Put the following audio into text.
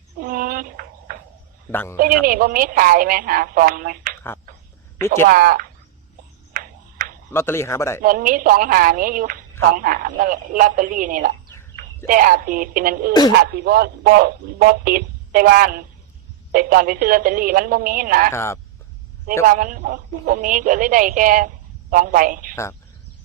อืม ดัง ก็อยู่นี่บ่มีขายไหม52ไหม ครับมี เพราะ เจ็ด ว่า ลอตเตอรี่หาบ่ได้ เหมือนมี25นี้อยู่25นั่นแหละลอตเตอรี่นี่แหละแต่อาจสิเป็นอันอื่น อาจสิบ่ติดแต่ว่าอันแต่ตอนไปซื้อลอตเตอรี่มันบ่มีนะ ครับ เลยว่ามันบ่มีก็เลยได้แค่สองใบ ครับ